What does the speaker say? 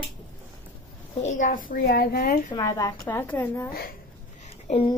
He got a free iPad for my backpack right now. And.